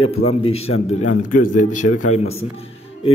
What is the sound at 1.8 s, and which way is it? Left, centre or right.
Speech, left.